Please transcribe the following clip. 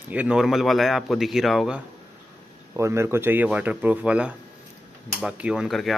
ये नॉर्मल वाला है, आपको दिख ही रहा होगा, और मेरे को चाहिए वाटरप्रूफ वाला। बाकी ऑन करके।